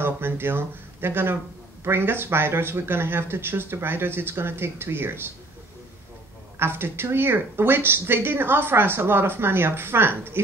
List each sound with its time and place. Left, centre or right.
0.0 s speech: right
6.6 s speech: right